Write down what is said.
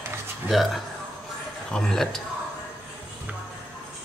The omelette.